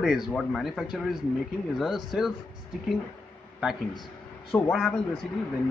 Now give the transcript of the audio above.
Nowadays, what manufacturer is making is a self-sticking packings. So what happens basically when